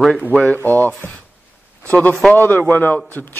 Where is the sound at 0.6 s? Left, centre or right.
Right.